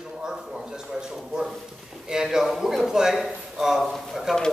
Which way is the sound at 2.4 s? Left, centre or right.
Centre.